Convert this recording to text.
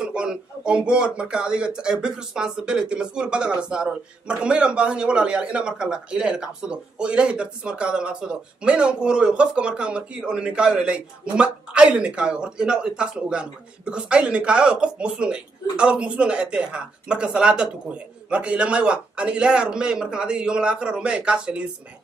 On board marka adiga a big responsibility, mas-uul badan ala saaro. Marka maylan baahan yahay, walaalayaal, ina marka Ilaahay la kacabsado oo Ilaahay dartis markaadan cabsado. Maynan ku horooyo qofka markaa markii oo nikaayo lelay ma ay la nikaayo. Horta ina taasna ogaan waay, because ay la nikaayo qof muslim ay adoo muslim ay tee ha marka salaada tukuhe. Marka ilamay waa ani Ilaahay rumeey, marka adiga yawm al-aakhira rumeey, kaas shaliisme.